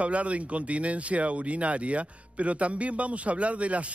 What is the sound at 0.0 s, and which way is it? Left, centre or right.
Speech, right.